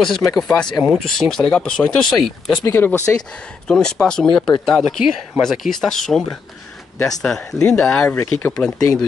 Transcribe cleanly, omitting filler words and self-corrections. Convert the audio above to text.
Vocês como é que eu faço, é muito simples, tá legal, pessoal? Então é isso aí, eu expliquei pra vocês, estou num espaço meio apertado aqui, mas aqui está a sombra desta linda árvore aqui que eu plantei em